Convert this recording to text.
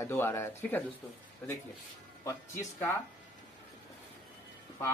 2 आ रहा है। ठीक है दोस्तों, तो देखिए 25 का।